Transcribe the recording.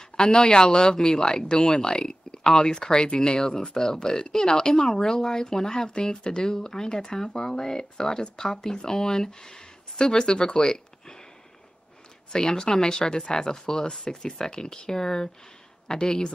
I know you all love me doing all these crazy nails, but in my real life, when I have things to do, I ain't got time for all that. So I just pop these on super, super quick. I'm just going to make sure this has a full 60-second cure. I did use